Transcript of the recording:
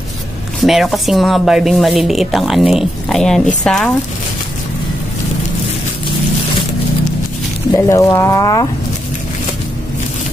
Meron kasing mga Barbie maliliit ang ano eh. Ayan, isa. Dalawa.